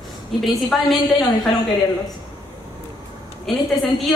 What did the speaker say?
Y principalmente nos dejaron quererlos. En este sentido,